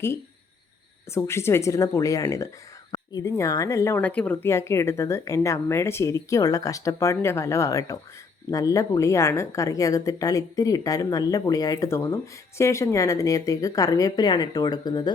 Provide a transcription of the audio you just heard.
സൂക്ഷിച്ച് വെച്ചിരുന്ന പുളിയാണിത്. ഇത് ഞാനല്ല ഉണക്കി വൃത്തിയാക്കി എടുത്തത്, എന്റെ അമ്മയുടെ ശരിക്കുമുള്ള കഷ്ടപ്പാടിന്റെ ഫലമാണ് കേട്ടോ. നല്ല പുളിയാണ്, കറിക്കകത്തിട്ടാൽ ഇത്തിരി ഇട്ടാലും നല്ല പുളിയായിട്ട് തോന്നും. ശേഷം ഞാൻ അതിനകത്തേക്ക് കറിവേപ്പിലയാണ് ഇട്ട് കൊടുക്കുന്നത്.